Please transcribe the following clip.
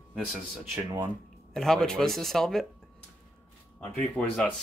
This is a chin one. And how much was this helmet? On peakboys.ca,